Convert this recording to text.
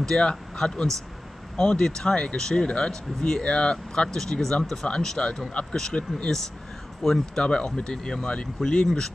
Der hat uns en Detail geschildert, wie er praktisch die gesamte Veranstaltung abgeschritten ist und dabei auch mit den ehemaligen Kollegen gesprochen.